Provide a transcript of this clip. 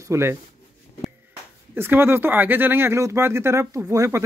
Capsule है। इसके बाद दोस्तों आगे चलेंगे अगले उत्पाद की तरफ, तो वो है।